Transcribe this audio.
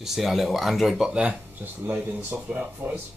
You see our little AndroidBot there, just loading the software up for us.